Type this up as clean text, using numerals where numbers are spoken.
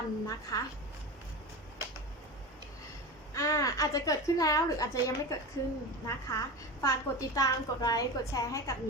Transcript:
นะคะ อาจจะเกิดขึ้นแล้วหรืออาจจะยังไม่เกิดขึ้นนะคะ ฝากกดติดตามกดไลค์กดแชร์ให้กับ